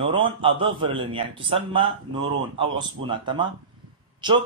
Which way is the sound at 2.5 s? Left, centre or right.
Centre.